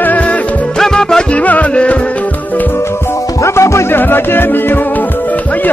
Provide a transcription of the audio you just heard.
Ema bagi male. Naba boja la gemi o.